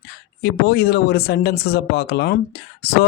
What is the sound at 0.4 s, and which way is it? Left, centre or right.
Speech, left.